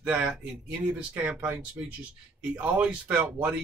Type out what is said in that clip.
that in any of his campaign speeches. He always felt what he